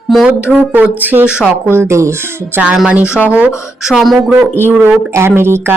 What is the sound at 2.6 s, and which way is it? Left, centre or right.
Speech, centre.